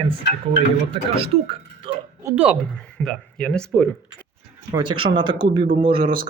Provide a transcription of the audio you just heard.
Принципі, коли є от така штука, то удобно. Да, я не спорю. От якщо на таку бібу може.